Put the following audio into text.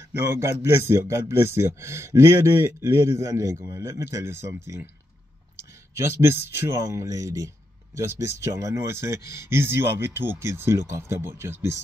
No, God bless you. God bless you. Ladies and gentlemen, let me tell you something. Just be strong, lady. Just be strong. I know I say, is you have two kids to look after, but just be